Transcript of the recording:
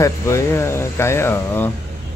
Hệt với cái ở.